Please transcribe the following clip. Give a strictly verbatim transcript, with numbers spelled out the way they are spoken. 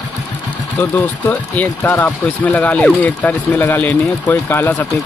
तो दोस्तों एक तार आपको इसमें लगा लेनी है, एक तार इसमें लगा लेनी है, कोई काला सफ़ेद।